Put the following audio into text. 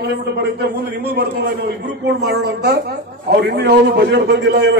Kilometre ಬರುತ್ತೆ, ಮುಂದೆ ನಿಮಗೂ ಬರ್ತದ, ನಾವು ಇಬ್ರು ಕೂಡ ಮಾಡೋಣ ಅಂತ. ಅವ್ರು ಇನ್ನೂ ಯಾವ್ದು ಬಜೆಟ್ ಬಂದಿಲ್ಲ ಏನೋ.